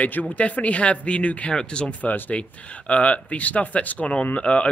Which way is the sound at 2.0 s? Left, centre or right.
Left.